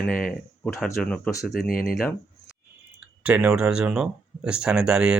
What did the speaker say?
ট্রেনে ওঠার জন্য প্রস্তুতি নিয়ে নিলাম। ট্রেনে ওঠার জন্য স্থানে দাঁড়িয়ে।